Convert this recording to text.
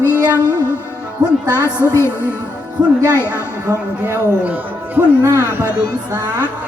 เวียง คุณตาสุบิน คุณยายอ่ำของแก้ว คุณหน้าประดุงศักดิ์